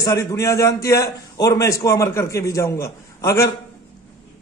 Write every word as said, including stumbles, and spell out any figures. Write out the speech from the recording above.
सारी दुनिया जानती है और मैं इसको अमर करके भी जाऊंगा। अगर।